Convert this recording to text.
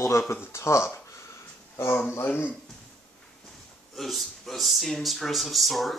Up at the top. I'm a seamstress of sorts.